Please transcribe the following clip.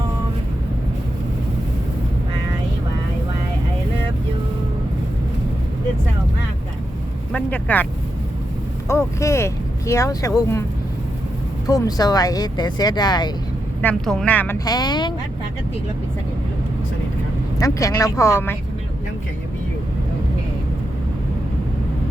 Why why why I love you ตื่นเช้ามากอะ บรรยากาศ โอเค เขียวชอุ่ม พุ่มสวัยแต่เสียดายน้ำทงหน้ามันแห้ง บ้านฝากระติกเราปิดสนิทไหมลูก สนิทครับ น้ำแข็งเราพอไหม ใช่ไหมลูก น้ำแข็งยังมีอยู่ โอเค